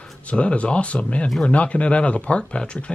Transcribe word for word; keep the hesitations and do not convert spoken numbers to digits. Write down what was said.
So that is awesome, man. You are knocking it out of the park, Patrick.